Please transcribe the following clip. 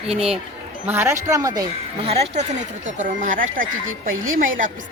हिने महाराष्ट्रामध्ये महाराष्ट्राचं नेतृत्व करून महाराष्ट्राची जी पहिली महिला.